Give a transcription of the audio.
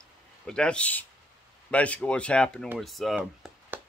But that's basically what's happening with.